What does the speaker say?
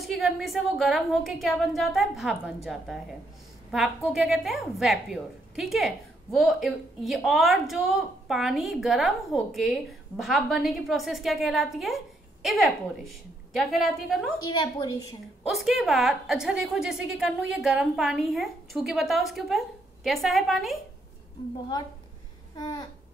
की गर्मी से वो गर्म होके क्या बन जाता है? भाप बन जाता है। भाप को क्या कहते हैं? वैप्योर। ठीक है, वो ये और जो पानी गर्म होके भाप बनने की प्रोसेस क्या कहलाती है? इवेपोरेशन। क्या कहलाती है कन्नू? इवेपोरेशन। उसके बाद अच्छा देखो, जैसे कि कन्नू ये गर्म पानी है, छू के बताओ उसके ऊपर कैसा है पानी? बहुत।